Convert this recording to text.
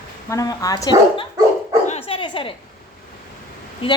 మనం ఆచరణ. సరే సరే. ఇది.